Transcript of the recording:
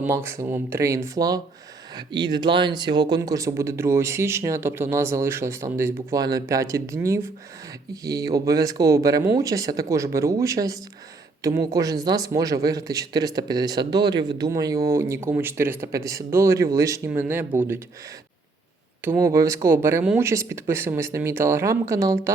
Максимум 3 інфла. І дедлайн цього конкурсу буде 2 січня, тобто у нас залишилось там десь буквально 5 днів. І обов'язково беремо участь, я також беру участь. Тому кожен з нас може виграти 450 доларів. Думаю, нікому 450 доларів лишніми не будуть. Тому обов'язково беремо участь, підписуємось на мій телеграм-канал та